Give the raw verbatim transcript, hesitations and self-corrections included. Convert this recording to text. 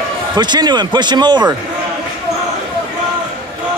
Push into him, push him over.